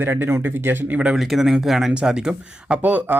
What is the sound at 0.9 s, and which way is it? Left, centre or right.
Speech, centre.